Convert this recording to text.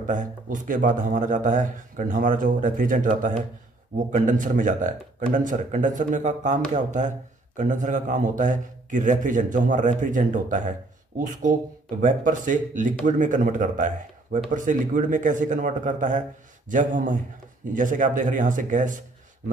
है। उसके बाद हमारा जाता है, हमारा जो रेफ्रिजरेंट जाता है वो कंडेंसर में जाता है। कंडेंसर में का काम क्या होता है? कंडेंसर का काम होता है कि रेफ्रिजरेंट, जो हमारा रेफ्रिजरेंट होता है उसको वेपर से लिक्विड में कन्वर्ट करता है। वेपर से लिक्विड में कैसे कन्वर्ट करता है? जब हम, जैसे कि आप देख रहे हैं यहाँ से गैस।